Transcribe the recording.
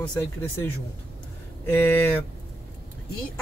Consegue crescer junto. E